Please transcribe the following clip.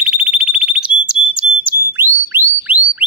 (no speech)